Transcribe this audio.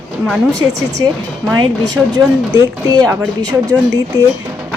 মানুষ এসেছে মায়ের বিসর্জন দেখতে, আবার বিসর্জন দিতে।